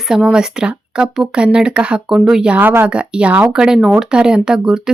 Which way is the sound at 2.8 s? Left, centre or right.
Centre.